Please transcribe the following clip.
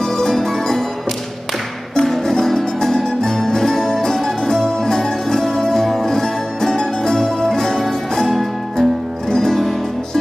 (no speech)